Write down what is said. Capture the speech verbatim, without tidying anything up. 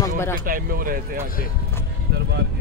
मकबरा। टाइम में वो रहते हैं आके दरबार।